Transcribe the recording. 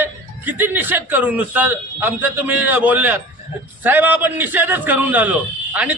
किती निषेध करू नुसता आमचं तुम्ही बोलल्यात साहेब, आपण निषेधच करून झालो आणि.